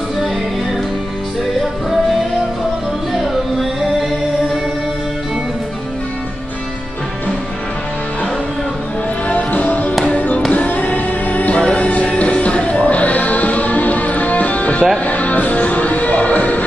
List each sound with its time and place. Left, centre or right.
9.3 s music: left